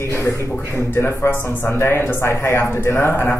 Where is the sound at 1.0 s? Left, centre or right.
Left.